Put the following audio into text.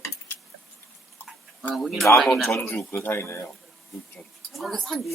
어, 남원 전주 그 사이네요. 울진. 거기 산.